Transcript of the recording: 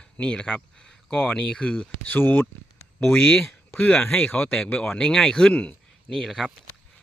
นี่แหละครับ ก็นี่คือสูตรปุ๋ยเพื่อให้เขาแตกใบอ่อนได้ง่ายขึ้น นี่แหละครับ